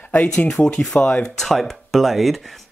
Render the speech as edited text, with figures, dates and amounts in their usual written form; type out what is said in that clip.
1845 type blade.